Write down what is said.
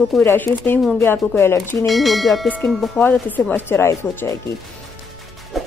कोई रैशेज़ नहीं होंगे, आपको कोई एलर्जी नहीं होगी, आपकी स्किन बहुत अच्छे से मॉइस्चराइज हो जाएगी।